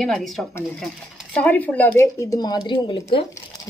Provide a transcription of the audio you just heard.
நான் ரீஸ்டாக் பண்ணியிருக்கேன். சாரி ஃபுல்லாகவே இது மாதிரி உங்களுக்கு.